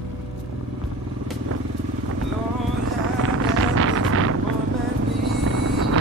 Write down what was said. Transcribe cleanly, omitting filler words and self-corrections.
Lord, have mercy.